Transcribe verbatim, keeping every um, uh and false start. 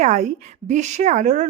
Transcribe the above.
বিশ্বে আলোড়ন।